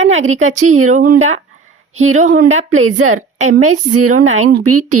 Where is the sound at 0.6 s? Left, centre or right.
Right.